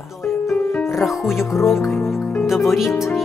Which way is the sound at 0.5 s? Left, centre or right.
Left.